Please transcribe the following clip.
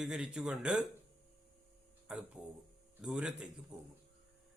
സ്വീകരിച്ചുകൊണ്ട് അത് പോകും, ദൂരത്തേക്ക് പോകും.